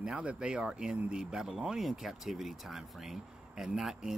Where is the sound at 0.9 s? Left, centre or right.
Right.